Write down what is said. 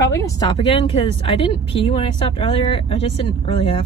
Probably gonna stop again because I didn't pee when I stopped earlier. I just didn't really have